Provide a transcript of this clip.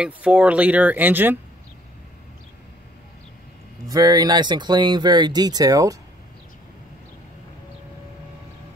4 liter engine. Very nice and clean, very detailed.